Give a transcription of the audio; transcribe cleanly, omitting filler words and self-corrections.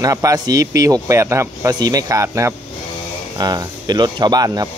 นะครับภาษีปี 68 นะครับ ภาษีไม่ขาดนะครับ เป็นรถชาวบ้านนะครับ